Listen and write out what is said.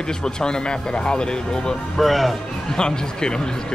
Just return them after the holiday is over. Bruh. I'm just kidding. I'm just kidding.